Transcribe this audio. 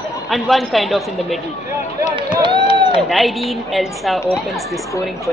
and one kind of in the middle. And Irene Elsa opens the scoring for